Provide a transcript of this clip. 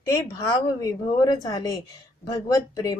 ते भावविभोर झाले. भगवत प्रेम.